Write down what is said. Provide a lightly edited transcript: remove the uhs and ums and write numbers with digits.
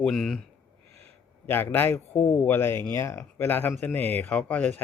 คุณ อยากได้คู่อะไรอย่างเงี้ย เวลาทำเสน่ห์เขาก็จะใช้